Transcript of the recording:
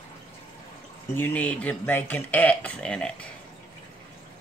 You need to make an X in it.